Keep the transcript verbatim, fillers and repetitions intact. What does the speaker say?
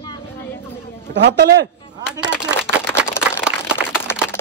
একটা হাত তালে।